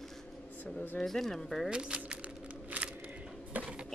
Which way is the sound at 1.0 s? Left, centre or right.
Centre.